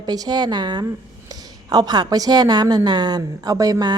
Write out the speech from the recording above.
ไปแช่น้ำ เอาผักไปแช่น้ำนานๆ เอาใบไม้